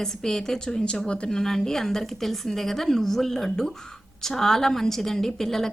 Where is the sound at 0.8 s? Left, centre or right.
Centre.